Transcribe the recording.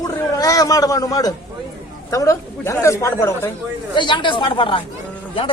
మాడు మాడు మాడు తమ్ముడు, వెంకటేష్ పాట పాడు ఒకటి. ఏ వెంకటేష్ పాట పాడరా.